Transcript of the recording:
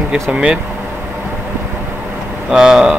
के समेत।